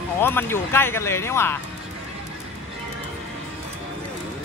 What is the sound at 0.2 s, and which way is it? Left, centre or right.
Speech, centre.